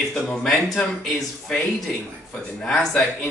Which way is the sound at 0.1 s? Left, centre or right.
Centre.